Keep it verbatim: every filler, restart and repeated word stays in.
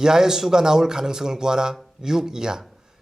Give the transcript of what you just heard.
이하의 수가 나올 가능성을 구하라. 육 이하.